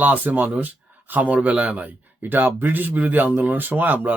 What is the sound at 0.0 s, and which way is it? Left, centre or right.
Speech, right.